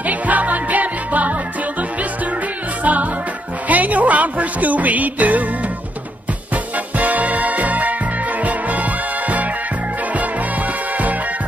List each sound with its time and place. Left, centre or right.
0.0 s music: right
2.8 s music: right
6.5 s music: right